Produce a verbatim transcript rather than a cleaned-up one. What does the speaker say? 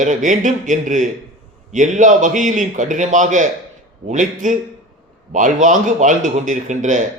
பெற வேண்டும் என்று எல்லா வகையிலும் கடினமாக உழைத்து வாழ்வாங்கு வாழ்ந்து கொண்டிருக்கின்ற.